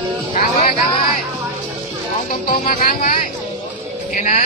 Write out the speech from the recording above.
ค้างไว้ค้างไว้ มองตรงๆมาค้างไว้ โอเคนะ